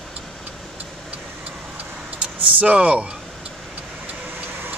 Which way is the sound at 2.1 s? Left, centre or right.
Right.